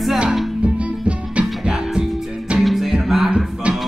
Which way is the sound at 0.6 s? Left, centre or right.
Right.